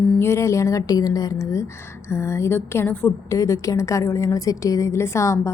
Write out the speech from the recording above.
കുഞ്ഞൊരു ഇലയാണ് കട്ട് ചെയ്തിട്ടുണ്ടായിരുന്നത്. ഇതൊക്കെയാണ് ഫുഡ്, ഇതൊക്കെയാണ് കറികൾ ഞങ്ങൾ സെറ്റ് ചെയ്തത്. ഇതിൽ സാമ്പാർ.